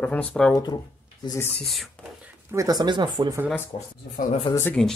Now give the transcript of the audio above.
Agora vamos para outro exercício. Aproveitar essa mesma folha e fazer nas costas. Vai fazer o seguinte.